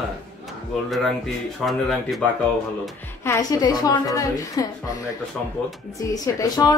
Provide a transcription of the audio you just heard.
গোল্ডের আংটি, স্বর্ণের আংটি বাঁকাও ভালো। হ্যাঁ সেটাই, স্বর্ণের একটা সম্পদ। জি সেটাই।